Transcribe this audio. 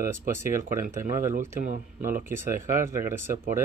Después sigue el 49, el último, no lo quise dejar, regresé por él.